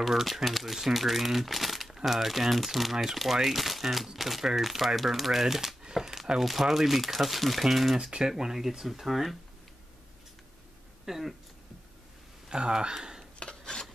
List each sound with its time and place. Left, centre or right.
0.0 s speech: centre
11.1 s speech: centre
12.4 s speech: right
13.4 s dishes: left